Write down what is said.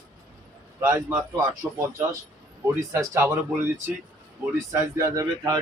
Price মাত্র 850। বডির সাইজটা আবারও বলে দিচ্ছি, বডির সাইজ দেওয়া যাবে।